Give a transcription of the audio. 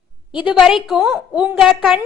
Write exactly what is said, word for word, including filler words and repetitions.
இதுவரைக்கும் உங்க கண்.